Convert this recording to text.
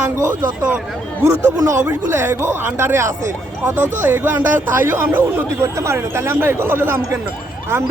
যত গুরুত্বপূর্ণ অফিসগুলো এগো আন্ডারে আছে, অথচ এগো আন্ডারে তাইও আমরা উন্নতি করতে পারি না। তাহলে আমরা এগুলো লগে যাম কেন? আমরা।